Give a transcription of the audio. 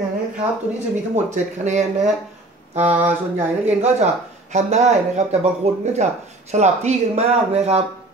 นะครับ ตัวนี้จะมีทั้งหมด 7 คะแนนนะฮะ ส่วนใหญ่นักเรียนก็จะทำได้นะครับ แต่บางคนก็จะสลับที่กันมากนะครับ